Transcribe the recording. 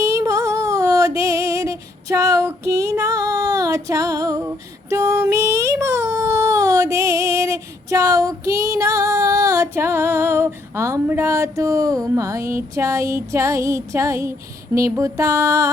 মোদের চাও কি না চাও, তুমি মোদের চাও কি না চাও, আমরা তোমায় চাই চাই চাই, নেব।